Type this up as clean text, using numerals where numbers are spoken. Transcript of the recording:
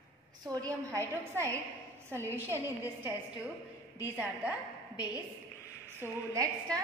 Sodium hydroxide solution in this test tube. These are the base. So let's start.